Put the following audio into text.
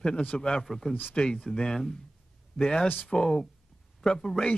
Independence of African states then, they asked for preparation.